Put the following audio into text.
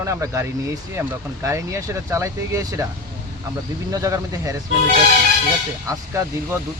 আমরা গাড়ি নিয়ে এসেছি। আমরা এখন গাড়ি নিয়ে সেটা চালাইতে গিয়ে সেটা আমরা বিভিন্ন জায়গার মধ্যে হ্যারাসমেন্ট হইতেছি, ঠিক আছে। আজকে দীর্ঘ 2